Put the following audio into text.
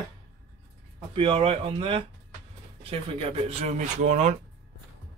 That'd be alright on there. See if we can get a bit of zoomage going on.